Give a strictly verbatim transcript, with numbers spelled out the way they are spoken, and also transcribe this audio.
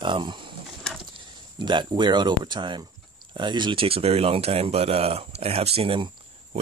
um, that wear out over time. Uh, it usually takes a very long time, but uh, I have seen them.